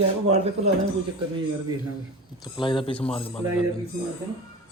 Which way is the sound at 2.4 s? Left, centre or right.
Centre.